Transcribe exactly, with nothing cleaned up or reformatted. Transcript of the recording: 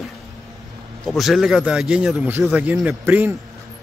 Όπως έλεγα, τα εγκαίνια του μουσείου θα γίνουν πριν.